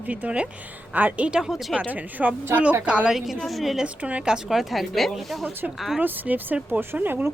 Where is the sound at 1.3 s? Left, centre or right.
Centre.